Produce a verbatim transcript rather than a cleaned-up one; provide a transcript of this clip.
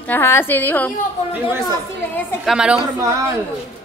Ajá, sí dijo. Dijo con los dedos así, ve ese Camarón. Normal.